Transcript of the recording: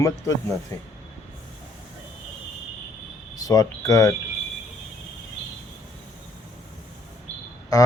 સમજતો જ નથી. શોર્ટકટ.